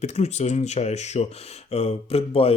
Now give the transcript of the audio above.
Під ключ це означає, що придбаю.